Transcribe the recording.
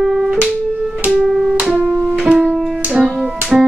So.